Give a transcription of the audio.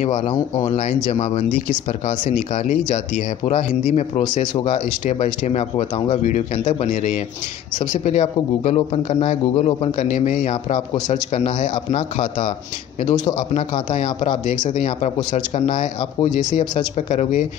वाला हूँ ऑनलाइन जमाबंदी किस प्रकार से निकाली जाती है। पूरा हिंदी में प्रोसेस होगा, step by step मैं आपको बताऊंगा, वीडियो के अंत तक बने रहिए। सबसे पहले आपको गूगल ओपन करना है। गूगल ओपन करने में यहाँ पर आपको सर्च करना है अपना खाता। मैं दोस्तों अपना खाता यहाँ पर आप देख सकते हैं, यहाँ पर आपको सर्च करना है। आपको जैसे ही आप सर्च पर करोगे।